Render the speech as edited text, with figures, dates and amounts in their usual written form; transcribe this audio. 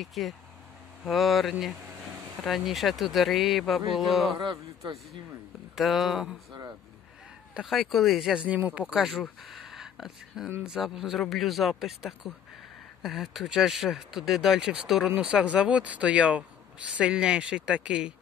Які гарні. Раніше тут риба була. Вийди на греблю та зніми. Да. З греблі. Та хай колись я зніму, покажу. Зроблю запис таку. Тут же ж туди далі в сторону сахзавод стояв, сильніший такий.